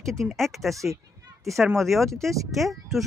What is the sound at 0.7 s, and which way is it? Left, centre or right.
Speech, right.